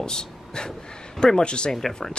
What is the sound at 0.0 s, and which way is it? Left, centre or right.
Vehicle, left.